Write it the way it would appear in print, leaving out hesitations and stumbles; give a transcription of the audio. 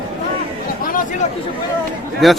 Dinajpur.